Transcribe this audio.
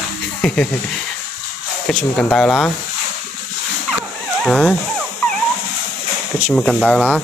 Koj tsis mus kawm ntawv los? Koj tsis mus kawm ntawv los?